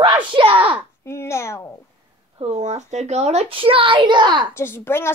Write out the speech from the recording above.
Russia? No. Who wants to go to China? Just bring us.